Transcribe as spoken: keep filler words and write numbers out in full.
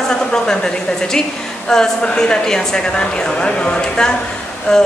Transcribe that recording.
Satu program dari kita. Jadi eh, seperti tadi yang saya katakan di awal bahwa kita eh,